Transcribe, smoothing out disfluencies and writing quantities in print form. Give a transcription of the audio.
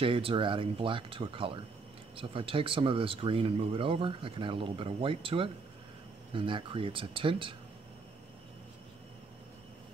Shades are adding black to a color. So if I take some of this green and move it over, I can add a little bit of white to it, and that creates a tint.